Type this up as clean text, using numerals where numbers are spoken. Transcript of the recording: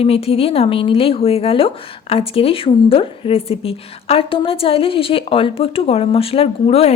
মেথি দিয়ে নামিয়ে নিলেই হয়ে গেল আজকের এই সুন্দর রেসিপি। আর তোমরা চাইলে শেষে অল্প একটু গরম মশলার গুঁড়ো।